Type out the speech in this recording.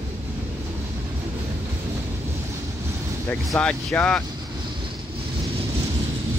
Take a side shot.